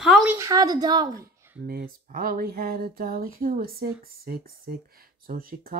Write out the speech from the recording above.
Polly had a dolly. Miss Polly had a dolly who was sick, sick, sick. So she called.